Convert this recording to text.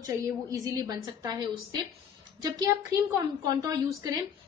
चाहिए वो इजीली बन सकता है उससे। जबकि आप cream contour use करें।